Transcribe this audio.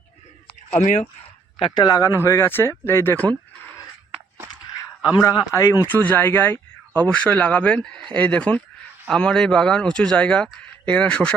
আমিও একটা লাগানো হয়ে গেছে। এই দেখুন, আমরা এই উঁচু জায়গায় অবশ্যই লাগাবেন। এই দেখুন আমার এই বাগান উঁচু জায়গা, এখানে শসা।